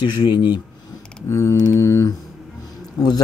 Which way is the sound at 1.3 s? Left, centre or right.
Left.